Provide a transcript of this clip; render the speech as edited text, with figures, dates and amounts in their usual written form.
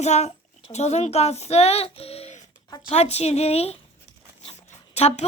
저승가스 파치니 자포.